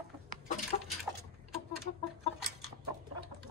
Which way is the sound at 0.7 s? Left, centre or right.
Centre.